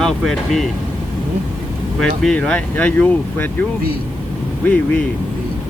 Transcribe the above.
Now face me. Face me, right? Yeah, you face you. V. V V. V.